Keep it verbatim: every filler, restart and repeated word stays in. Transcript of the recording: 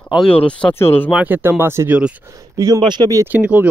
Alıyoruz, satıyoruz, marketten bahsediyoruz. Bir gün başka bir etkinlik oluyor.